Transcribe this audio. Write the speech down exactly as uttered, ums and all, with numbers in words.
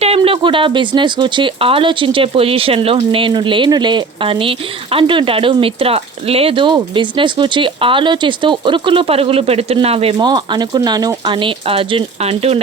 టైంలో కూడా బిజినెస్ గురించి ఆలోచించే పొజిషన్లో నేను లేనులే అని అంటుంటాడు మిత్ర. లేదు, బిజినెస్ గురించి ఆలోచిస్తూ ఉరుకులు పరుగులు పెడుతున్నావేమో అనుకున్నాను అని అర్జున్ అంటూ.